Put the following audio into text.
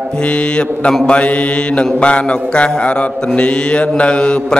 ភាពដើម្បីនឹងបានឱកាសអារាធនានៅព្រះ។